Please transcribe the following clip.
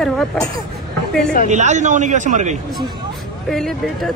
करवा पाए। पहले इलाज ना होने की वजह से मर गई। पहले बेटा।